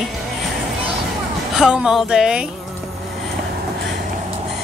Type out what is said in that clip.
Home all day.